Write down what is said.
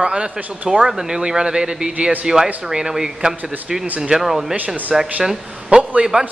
Our unofficial tour of the newly renovated BGSU Ice Arena, we come to the students and general admissions section. Hopefully a bunch